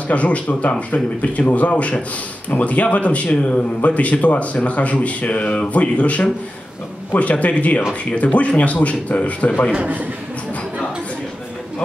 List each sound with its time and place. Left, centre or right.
0.1 s speech: left